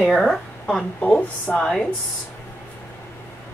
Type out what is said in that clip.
There on both sides.